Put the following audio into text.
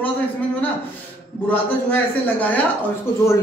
थोड़ा सा इसमें जो है ना बुरादा जो है ऐसे लगाया और इसको जोड़।